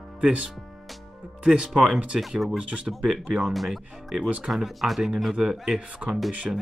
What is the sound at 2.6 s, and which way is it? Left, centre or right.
Speech, centre.